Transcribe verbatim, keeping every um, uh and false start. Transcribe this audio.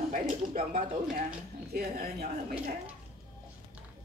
Bảy này cũng tròn ba tuổi nè, thằng kia nhỏ hơn mấy tháng.